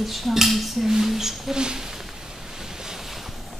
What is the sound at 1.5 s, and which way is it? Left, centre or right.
Speech, right.